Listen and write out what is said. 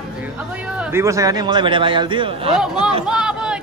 अब यो 2 वर्ष अगाडि मलाई भेटे भइहाल्थ्यो। हो, म अब।